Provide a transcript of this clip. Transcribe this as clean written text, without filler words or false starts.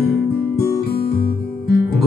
(no speech)